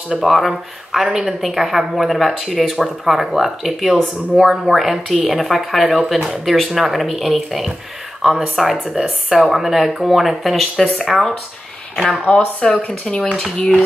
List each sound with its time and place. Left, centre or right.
0.2 s speech: centre
1.0 s a woman's voice: centre
1.4 s speech: centre
12.3 s speech: left